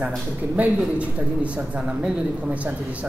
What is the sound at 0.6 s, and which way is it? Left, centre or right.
Speech, centre.